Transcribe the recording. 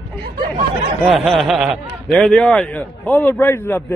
There they are. Hold the braces up there.